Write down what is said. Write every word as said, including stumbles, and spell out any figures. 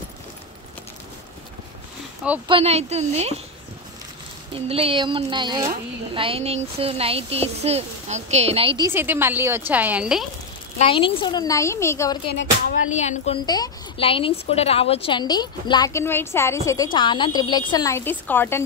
Open అవుతుంది. ఇందులో ఏమున్నాయో? Linings, nighties. Okay, nighties అయితే మళ్ళీ వచ్చాయండి. లైనింగ్స్ కూడా ఉన్నాయి. మీకు ఎవరికైనా కావాలి అనుకుంటే లైనింగ్స్ కూడా రావచ్చండి. Black and white saris అయితే చాలా, triple XL nighties, cotton.